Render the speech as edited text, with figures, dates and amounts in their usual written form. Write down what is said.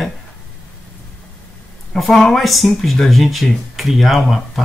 A forma mais simples da gente criar uma